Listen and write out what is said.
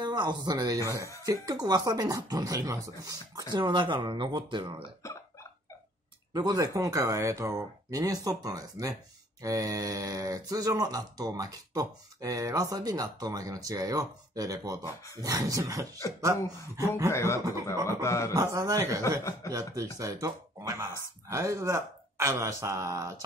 はおすすめできません。結局わさび納豆になります。口の中の残ってるので。ということで、今回は、ミニストップのですね、通常の納豆巻きと、わさび納豆巻きの違いを、レポートいたしました。今回はってことはまたある。また何かね、やっていきたいと思います。はい、それでは、ありがとうございました。